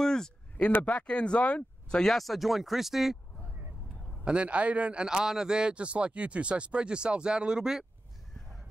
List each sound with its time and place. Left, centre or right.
0.0 s a sound: centre
0.7 s speech: left
0.9 s speech: left
2.0 s speech: centre
4.2 s speech: right
5.0 s speech: centre